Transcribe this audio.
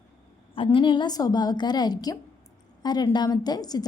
അങ്ങനെയുള്ള സ്വഭാവക്കാരായിരിക്കും ആ രണ്ടാമത്തെ ചിത്രം.